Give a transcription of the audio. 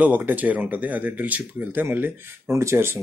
ఒకటే చైర్ ఉంటుంది. అదే డ్రిల్ షిప్కి వెళ్తే మళ్ళీ రెండు చైర్స్.